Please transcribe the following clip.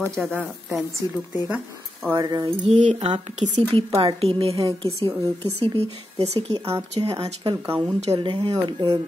ज़्यादा fancy look देगा। और ये आप किसी भी पार्टी में हैं, किसी भी, जैसे कि आप जो है आजकल गाउन चल रहे हैं और